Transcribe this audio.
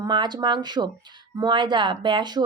মাছ, মাংস, ময়দা, বেসন।